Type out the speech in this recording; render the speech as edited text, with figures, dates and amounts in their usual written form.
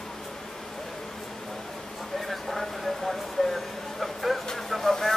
A famous president once said, the business of America.